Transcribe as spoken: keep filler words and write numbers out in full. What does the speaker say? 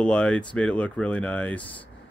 Lights, made it look really nice.